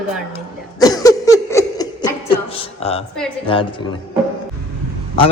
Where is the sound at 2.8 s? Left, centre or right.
Centre.